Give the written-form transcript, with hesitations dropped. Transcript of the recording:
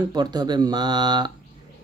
পড়তে হবে মা।